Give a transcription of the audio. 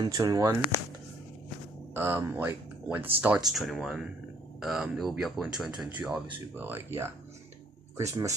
21, like when it starts 21, it will be uploaded in 2022 obviously, but like yeah, Christmas.